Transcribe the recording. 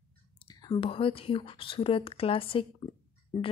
बहुत ही खूबसूरत क्लासिक।